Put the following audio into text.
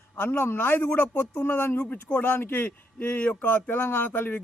అన్నం నాయది కూడా పొత్తున్నదని చూపించుకోవడానికి ఈ యొక్క తెలంగాణ తల్లి.